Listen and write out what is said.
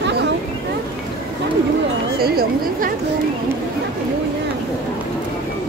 Sử dụng tiếng Pháp luôn. Pháp thì vui nha.